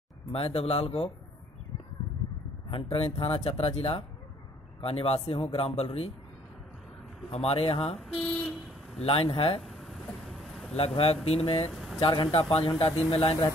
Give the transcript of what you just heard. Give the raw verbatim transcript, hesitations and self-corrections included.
मैं देवलाल गोप, हंटरगंज थाना चतरा जिला का निवासी हूँ, ग्राम बलुरी। हमारे यहाँ लाइन है, लगभग दिन में चार घंटा पाँच घंटा दिन में लाइन रहती।